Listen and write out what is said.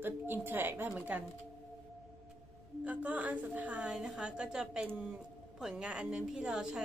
ก็ interact ได้เหมือนกัน แล้วก็อันสุดท้ายนะคะก็จะเป็นผลงานอันนึงที่เราใช้